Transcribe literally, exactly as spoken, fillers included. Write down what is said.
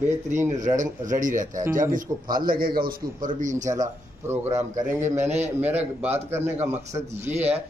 बेहतरीन रड़ी रहता है। जब इसको फल लगेगा उसके ऊपर भी इंशाल्लाह प्रोग्राम करेंगे। मैंने मेरा बात करने का मकसद ये है।